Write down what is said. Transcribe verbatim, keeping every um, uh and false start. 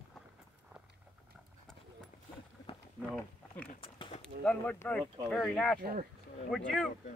No. Doesn't look very, very natural. Would you?